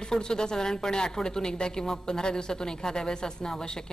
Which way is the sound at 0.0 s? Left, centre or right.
Left.